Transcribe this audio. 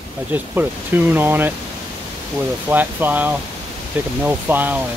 I just put a tune on it with a flat file, take a mill file.